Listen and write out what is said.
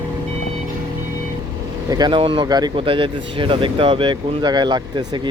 এখানে অন্য গাড়ি কোথায় যাইতেছে সেটা দেখতে হবে, কোন জায়গায় লাগতেছে কি।